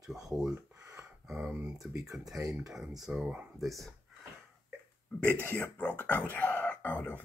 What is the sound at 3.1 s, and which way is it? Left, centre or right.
Speech, right.